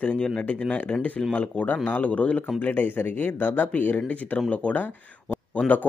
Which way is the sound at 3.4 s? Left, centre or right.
Left.